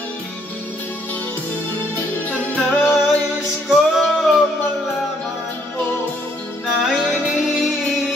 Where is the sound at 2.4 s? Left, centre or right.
Left.